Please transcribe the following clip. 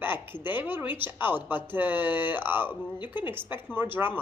Back. They will reach out, but you can expect more drama.